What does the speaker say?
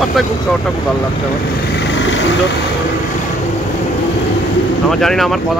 শহরটা খুব ভালো লাগছে আমার, খুব সুন্দর। আমার জানি না আমার কথা।